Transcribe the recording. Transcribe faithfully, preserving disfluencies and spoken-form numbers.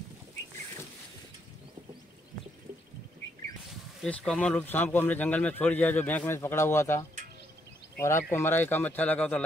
इस कॉमन रूप सांप को हमने जंगल में छोड़ दिया जो बैंक में पकड़ा हुआ था। और आपको हमारा ये काम अच्छा लगा तो।